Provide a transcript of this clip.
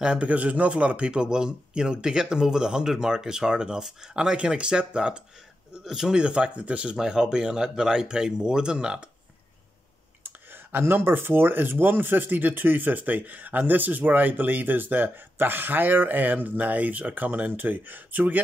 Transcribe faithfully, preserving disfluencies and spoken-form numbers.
Um, because there's an awful lot of people will, you know, to get them over the hundred mark is hard enough. And I can accept that. It's only the fact that this is my hobby and I, that I pay more than that. And number four is one fifty to two fifty. And this is where I believe is the, the higher end knives are coming into. So we get